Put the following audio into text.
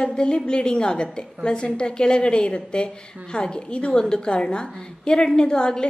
ಜಾಗದಲ್ಲಿ ಬ್ಲೀಡಿಂಗ್ ಆಗುತ್ತೆ, ಪ್ಲಸೆಂಟ ಕೆಳಗಡೆ ಇರುತ್ತೆ. ಹಾಗೆ ಇದು ಒಂದು ಕಾರಣ. ಎರಡನೇದು ಆಗಲೇ.